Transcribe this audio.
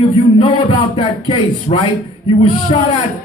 Of you know about that case, right? He was shot at.